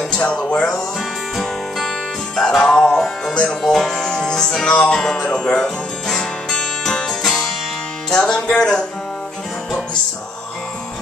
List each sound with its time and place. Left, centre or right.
0.1 s music: left
0.5 s speech: left
1.3 s music: centre
8.4 s speech: centre